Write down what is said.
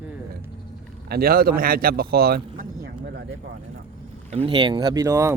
อันเดี๋ยวเราต้องไปหาจับปลาคอกัน มันเหี่ยงเมื่อเราได้พอแน่เนาะ มันแห้งครับพี่น้อง